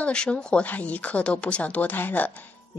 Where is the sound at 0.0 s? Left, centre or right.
Centre.